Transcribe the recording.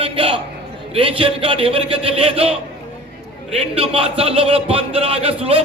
Ration card ఎవరికైతే లేదో 2 మాసాల్లో 15 ఆగస్టులో.